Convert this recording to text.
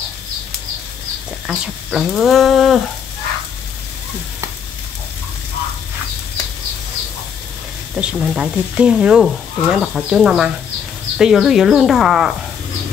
Chả cá sắp lỡ. Tôi chỉ mình đại thì tiêu luôn, tụi nó đọc chỗ nào mà tôi vô luôn đó.